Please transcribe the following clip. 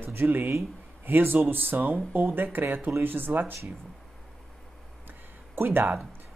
De lei, resolução ou decreto legislativo. Cuidado!